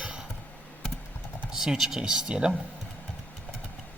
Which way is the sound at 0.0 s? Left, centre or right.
Centre.